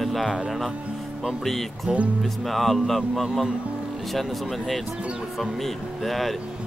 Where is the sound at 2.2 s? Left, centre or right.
Centre.